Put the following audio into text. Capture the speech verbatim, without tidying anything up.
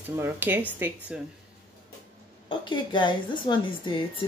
Tomorrow, okay? Stay tuned. Okay guys, this one is the.